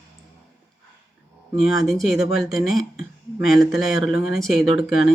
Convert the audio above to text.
ഇനി ആദ്യം ചെയ്ത പോലെ തന്നെ മേലത്തെ ലെയറിലും ഇങ്ങനെ ചെയ്ത് കൊടുക്കുകയാണ്.